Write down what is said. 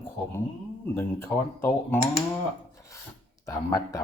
ขม 1 ช้อนโต๊ะเนาะ ตามมักตาม